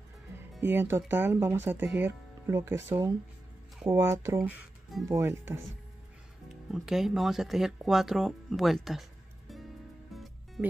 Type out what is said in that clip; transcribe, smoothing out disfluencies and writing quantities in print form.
Y en total vamos a tejer lo que son 4 vueltas. Ok, vamos a tejer 4 vueltas. Bien.